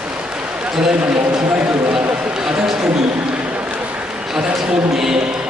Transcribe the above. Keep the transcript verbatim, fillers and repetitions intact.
ただいまの決まり手ははたき込み、はたき込んで。